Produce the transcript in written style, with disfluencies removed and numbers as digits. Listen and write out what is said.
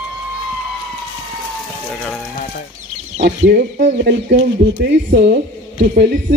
I hereby welcome Bhute sir to felicitate.